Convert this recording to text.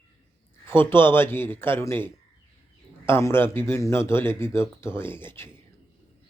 ফতোয়াবাজির কারণে আমরা বিভিন্ন দলে বিভক্ত হয়ে গেছি।